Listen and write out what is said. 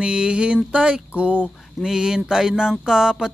Hinihintay ko, hinihintay ng kapatid.